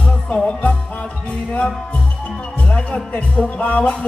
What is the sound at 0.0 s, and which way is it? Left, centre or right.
Music, left.